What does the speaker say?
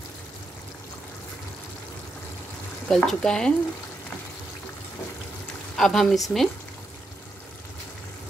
गल चुका है। अब हम इसमें